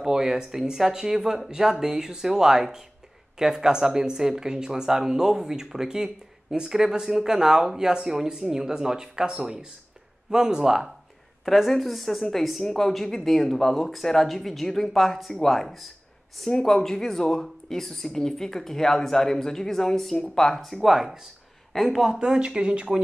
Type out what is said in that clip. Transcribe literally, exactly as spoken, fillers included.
Apoia esta iniciativa, já deixa o seu like. Quer ficar sabendo sempre que a gente lançar um novo vídeo por aqui? Inscreva-se no canal e acione o sininho das notificações. Vamos lá! trezentos e sessenta e cinco é o dividendo, o valor que será dividido em partes iguais. cinco é o divisor, isso significa que realizaremos a divisão em cinco partes iguais. É importante que a gente conheça